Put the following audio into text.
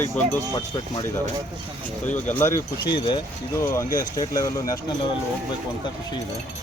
ಬಂದು ಪಾರ್ಟಿಸಿಪೇಟ್ ಮಾಡಿದ್ದಾರೆ. ಸೊ ಇವಾಗ ಎಲ್ಲರಿಗೂ ಖುಷಿ ಇದೆ. ಇದು ಹಂಗೆ state level, national level ಹೋಗಬೇಕು ಅಂತ ಖುಷಿ ಇದೆ.